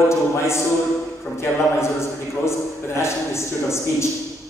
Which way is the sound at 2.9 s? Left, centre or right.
Left.